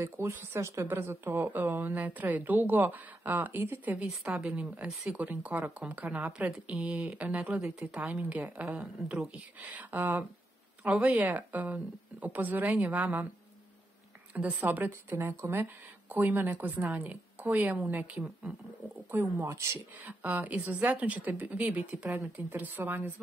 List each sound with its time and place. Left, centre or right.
0.0 s speech: right
14.3 s speech: right
19.3 s speech: right
20.1 s speech: centre